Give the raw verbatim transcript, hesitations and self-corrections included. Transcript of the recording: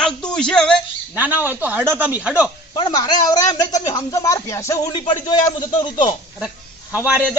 ચાલતું છે હવે. ના ના હોય તો હડો, તમે હડો. પણ મારે આવરા એમ નહીં, તમે સમજો, મારે ભેંસે હુંડી પડી જો યાર, હું જતો રૂતો. અરે હવારે.